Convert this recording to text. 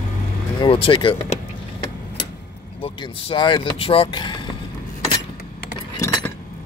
And we'll take a look inside the truck.